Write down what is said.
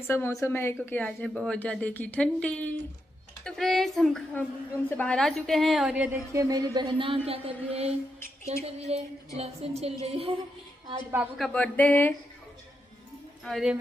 ऐसा मौसम है क्योंकि आज है बहुत ज़्यादा की ठंडी। तो फ्रेंड्स हम रूम से बाहर आ चुके हैं और ये देखिए मेरी बहना क्या कर रही है, क्या कर रही है, लहसुन छिल रही है। आज बाबू का बर्थडे है और ये।